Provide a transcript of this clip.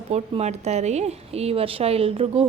Support ಮಾಡ್ತಾಯಿರಿ. ಈ ವರ್ಷ ಎಲ್ರಿಗೂ.